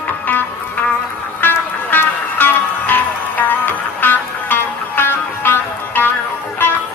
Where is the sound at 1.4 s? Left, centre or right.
Left.